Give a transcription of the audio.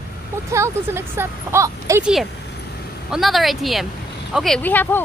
Hotel doesn't accept. Oh, ATM. Another ATM. Okay, we have hope.